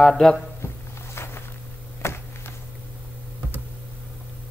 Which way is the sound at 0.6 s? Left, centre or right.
Left.